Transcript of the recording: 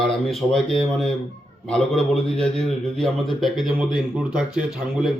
আর আমি সবাইকে মানে ভালো করে বলে দিতে চাইছি, যদি আমাদের প্যাকেজের মধ্যে ইনক্লুড থাকছে ছাঙ্গু লেক।